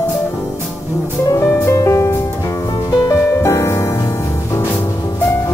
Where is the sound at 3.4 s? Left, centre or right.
Left.